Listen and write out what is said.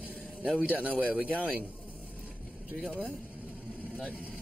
No, we don't know where we're going. Do we got there? No.